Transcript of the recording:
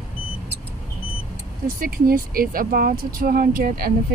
The thickness is about 250.